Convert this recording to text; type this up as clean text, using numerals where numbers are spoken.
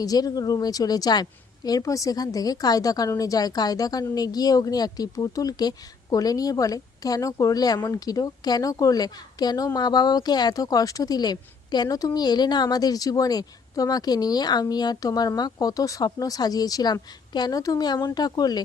নিজের রুমে চলে যায়। এরপর সেখান থেকে কায়দা কানুনে যায়। কায়দা কানুনে গিয়ে অগ্নি একটি পুতুলকে কোলে নিয়ে বলে, কেন করলে এমন কিরো, কেন করলে? কেন মা বাবাকে এত কষ্ট দিলে? কেন তুমি এলে না আমাদের জীবনে? তোমাকে নিয়ে আমি আর তোমার মা কত স্বপ্ন সাজিয়েছিলাম, কেন তুমি এমনটা করলে?